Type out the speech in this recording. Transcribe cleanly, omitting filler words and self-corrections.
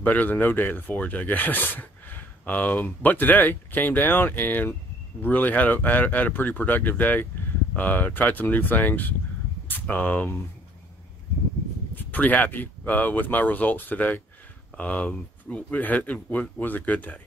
Better than no day at the forge, I guess. But today came down and really had a pretty productive day. Tried some new things. Pretty happy with my results today. It was a good day.